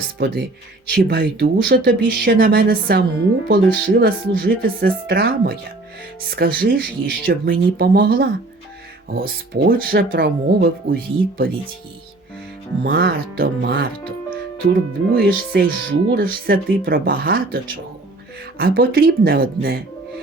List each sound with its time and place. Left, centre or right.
0.2 s speech: right
12.8 s speech: right